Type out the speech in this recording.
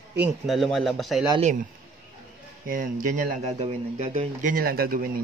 ink na lumalabas sa ilalim. Yan, ganyan lang gagawin. Ganyan lang gagawin ninyo.